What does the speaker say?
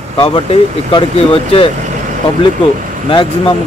కాబట్టి ఇక్కడికి వచ్చే పబ్లిక్ మ్యాక్సిమం.